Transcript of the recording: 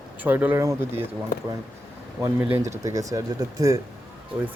$6-এর মতো দিয়েছে, 1.1 মিলিয়ন যেটাতে গেছে। আর যেটাতে ওই।